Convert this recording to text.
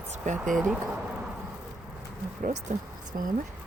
25 рік. Ми просто з вами.